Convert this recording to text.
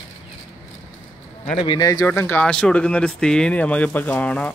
അങ്ങനെ വിനയ് ചേട്ടൻ കാശ് കൊടുക്കുന്നൊരു സീന് നമുക്കിപ്പോൾ കാണാം.